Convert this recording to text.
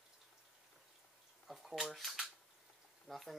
Of course, nothing.